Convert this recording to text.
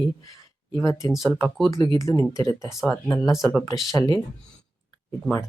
ಇವತ್ತಿನ ಸ್ವಲ್ಪ ಕೂದಲು ಗೀದಲು ನಿಂತಿರುತ್ತೆ. ಸೊ ಅದನ್ನೆಲ್ಲ ಸ್ವಲ್ಪ ಬ್ರಷಲ್ಲಿ ಇದು ಮಾಡ್ತೀನಿ.